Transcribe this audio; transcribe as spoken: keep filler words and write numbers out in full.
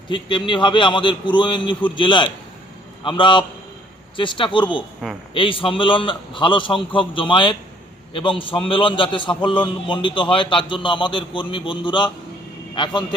ঠিক তেমনিভাবে আমাদের পূর্ব মেদিনীপুর জেলায় আমরা চেষ্টা করব এই সম্মেলন ভালো সংখ্যক জমায়েত এবং সম্মেলন যাতে সাফল্যমণ্ডিত হয়, তার জন্য আমাদের কর্মী বন্ধুরা এখন।